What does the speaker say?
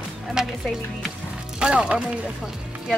I might get Sadie these. Oh no, or maybe this one. Yeah,